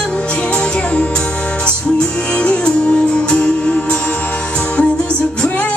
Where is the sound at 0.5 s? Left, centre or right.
Left.